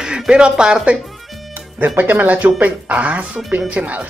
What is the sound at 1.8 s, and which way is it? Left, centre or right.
Speech, right.